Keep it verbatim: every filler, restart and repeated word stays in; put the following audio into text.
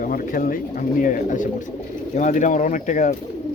আমার খেয়াল নেই, আমি নিয়ে এসে পড়ছি। এই মাদিটা আমার অনেক টাকা।